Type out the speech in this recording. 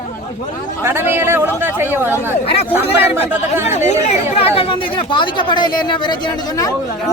கடமைகளை ஒழுங்கா செய்ய வேணும். ஆனா கூடுதலா ஊர்ல இருக்கிற ஆட்கள் வந்து இதுல பாதிக்கப்படல. என்ன பிரச்சனைன்னு சொன்னா.